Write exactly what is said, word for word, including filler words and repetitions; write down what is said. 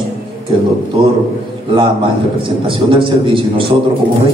Que el doctor Lama, en representación del servicio, y nosotros como